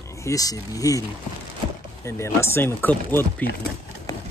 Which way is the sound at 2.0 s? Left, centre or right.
Centre.